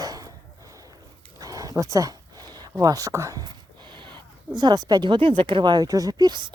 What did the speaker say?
Бо це важко. Зараз 5 годин, закривають уже пірс.